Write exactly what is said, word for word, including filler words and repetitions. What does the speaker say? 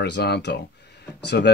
Horizontal, so that